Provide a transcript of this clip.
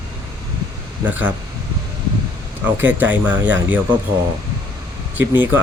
นะครับ เอาแค่ใจมาอย่างเดียวก็พอ คลิปนี้ก็